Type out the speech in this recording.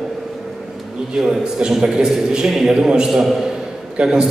Не делает, скажем так, резких движений. Я думаю, что как